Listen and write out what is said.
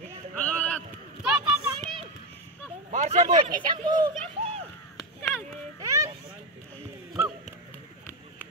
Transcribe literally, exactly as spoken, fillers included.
मार शंभू.